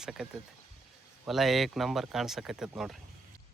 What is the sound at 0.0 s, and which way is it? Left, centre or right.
Speech, centre.